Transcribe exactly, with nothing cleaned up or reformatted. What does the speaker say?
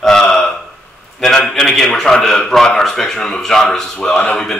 Uh, and, and again, we're trying to broaden our spectrum of genres as well. I know we've been.